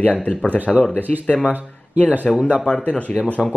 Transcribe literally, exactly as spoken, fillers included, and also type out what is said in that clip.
Mediante el procesador de sistemas y en la segunda parte nos iremos a un